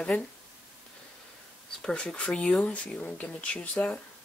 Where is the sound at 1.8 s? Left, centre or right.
Centre.